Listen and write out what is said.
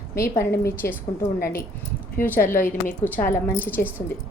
మీ పనిని మీరు చేసుకుంటూ ఉండండి. ఫ్యూచర్లో ఇది మీకు చాలా మంచి చేస్తుంది.